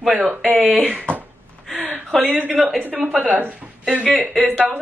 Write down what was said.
Bueno, jolín, es que no, échate más para atrás. Es que estamos